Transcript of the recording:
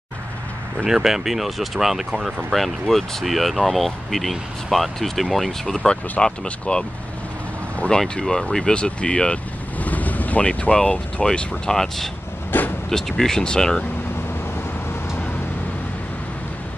We're near Bambino's, just around the corner from Brandon Woods, the normal meeting spot Tuesday mornings for the Breakfast Optimist Club. We're going to revisit the 2012 Toys for Tots Distribution Center.